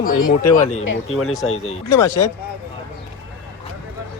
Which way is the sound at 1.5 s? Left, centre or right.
Left.